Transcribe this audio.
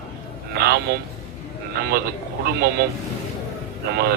நாமும் நமது குடும்பமும் நமது.